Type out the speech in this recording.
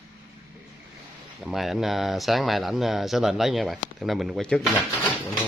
Mai ảnh sáng mai là ảnh sẽ lên lấy nha các bạn. Hôm nay mình quay trước đi nè.